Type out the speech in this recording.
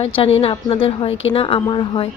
জানি না আপনাদের হয় কিনা, আমার হয়।